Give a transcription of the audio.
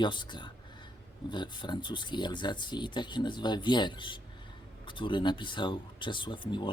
Wioska we francuskiej Alzacji i tak się nazywa wiersz, który napisał Czesław Miłosz.